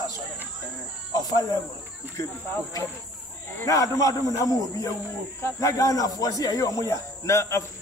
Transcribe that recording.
Asɔre ɔfa level. Otwa bi. Otwa bi. Na adom adom na ama obi awuo na Ghanafoɔ sɛ ɛyɛ ɔmo ya. Na.